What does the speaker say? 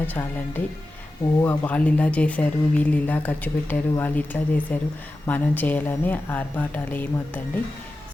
చాలండి. ఓ వాళ్ళు ఇలా చేశారు, వీళ్ళు ఇలా ఖర్చు పెట్టారు, వాళ్ళు ఇట్లా చేశారు, మనం చేయాలని ఆర్భాటాలు ఏమొద్దండి.